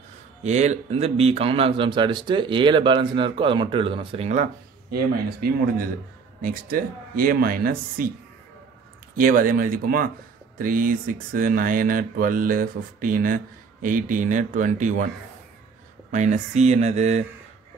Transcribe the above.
ஏ வந்து B common terms அடிச்சுட்டு ஏல பேலன்ஸ் என்ன இருக்கோ அதை மட்டும் எழுதணும், சரிங்களா? ஏ மைனஸ் பி முடிஞ்சுது. Next A minus C. ஏவை அதே மாதிரி எழுதிப்போமா? 3 6 9 12 15 18 21 minus C என்னது?